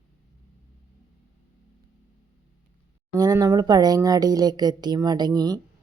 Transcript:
അങ്ങനെ നമ്മൾ പഴയങ്ങാടിയിലേക്ക് എത്തി മടങ്ങി.